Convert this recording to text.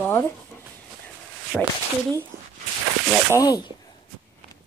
Right kitty. Right, hey.